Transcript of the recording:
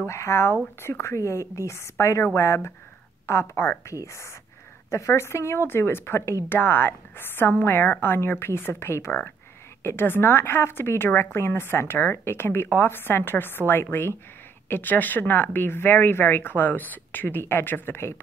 How to create the spider web OpArt piece. The first thing you will do is put a dot somewhere on your piece of paper. It does not have to be directly in the center. It can be off center slightly. It just should not be very, very close to the edge of the paper.